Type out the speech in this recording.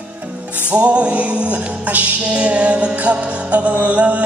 For you, I share the cup of love.